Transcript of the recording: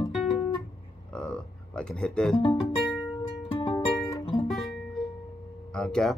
If I can hit this. Okay.